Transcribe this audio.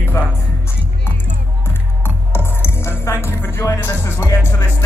That. And thank you for joining us as we enter this.